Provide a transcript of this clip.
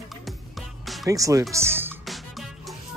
Pink slips.